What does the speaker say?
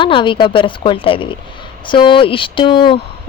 ನಾವೀಗ ಬೆರೆಸ್ಕೊಳ್ತಾ ಇದ್ದೀವಿ. ಸೊ ಇಷ್ಟು.